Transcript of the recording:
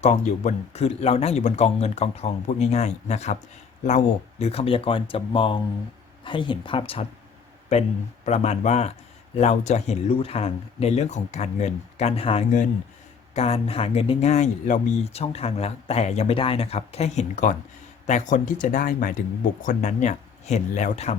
กองอยู่บนคือเรานั่งอยู่บนกองเงินกองทองพูดง่ายๆนะครับ เราหรือคำพยากรณ์จะมองให้เห็นภาพชัด เป็นประมาณว่าเราจะเห็นลู่ทางในเรื่องของการเงิน การหาเงิน การหาเงินได้ง่าย เรามีช่องทางแล้วแต่ยังไม่ได้นะครับ แค่เห็นก่อน แต่คนที่จะได้หมายถึงบุคคลนั้นเนี่ยเห็นแล้วทำ